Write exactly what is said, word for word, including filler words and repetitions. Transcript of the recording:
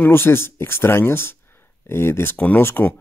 Luces extrañas, eh, desconozco.